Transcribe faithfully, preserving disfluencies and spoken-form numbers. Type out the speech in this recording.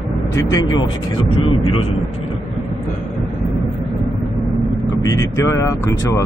뒷당김 없이 계속 쭉 밀어주는 느낌이 날 거예요. 네. 그러니까 미리 떼어야 근처 와서.